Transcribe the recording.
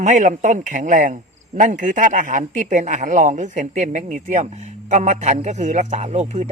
ให้ลำต้นแข็งแรง นั่นคือธาตุอาหารที่เป็นอาหารรองหรือแคลเซียมแมกนีเซียมกำมะถันก็คือรักษาโรคพืช